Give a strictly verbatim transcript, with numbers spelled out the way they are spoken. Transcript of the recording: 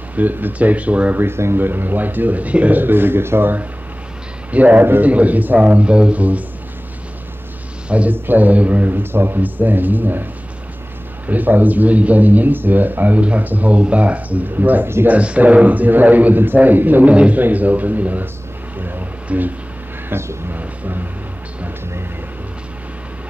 The, the tapes were everything but I mean, why do it? Basically the guitar. Yeah, everything but guitar and vocals. I just play over over the top and sing, you know. But if I was really getting into it, I would have to hold back to, Right, 'cause you gotta stay to play, to on, you know, play with the tape. You know, we leave things open, you know, that's, you know, Yeah. a certain amount of fun, spontaneity.